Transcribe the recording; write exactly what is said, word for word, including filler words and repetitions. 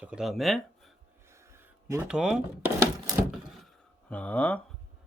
그 다음에 물통 하나.